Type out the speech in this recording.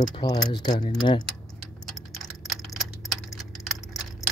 Pliers down in there.